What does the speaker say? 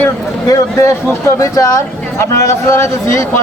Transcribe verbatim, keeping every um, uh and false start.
বিরুদ্ধে সুষ্ঠু বিচার আপনার কাছে জানাইতেছি।